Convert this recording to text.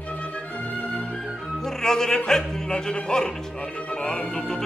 Rodere pettin, laggere forbici, armi comando, tutto.